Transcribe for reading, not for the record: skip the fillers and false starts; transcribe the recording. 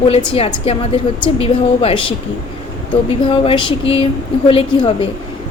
বলেছি আজকে আমাদের হচ্ছে বিবাহ বার্ষিকী। তো বিবাহ বার্ষিকী হলে কি হবে?